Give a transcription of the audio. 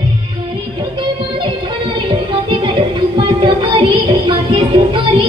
କରି।